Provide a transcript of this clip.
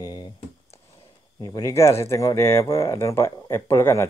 Ini vinegar saya tengok dia apa, ada nampak apple kan.